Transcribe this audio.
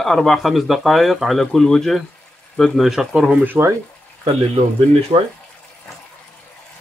4-5 دقائق على كل وجه، بدنا نشقرهم شوي، خلي اللون بني شوي.